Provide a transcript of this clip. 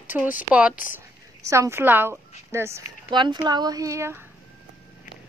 Two spots, some flower. There's one flower here.